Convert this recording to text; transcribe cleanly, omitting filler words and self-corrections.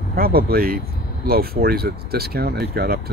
Probably low 40s at the discount. It got up to